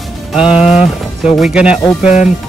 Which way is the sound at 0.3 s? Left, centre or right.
Centre.